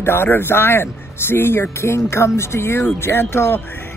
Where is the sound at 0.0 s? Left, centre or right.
Left.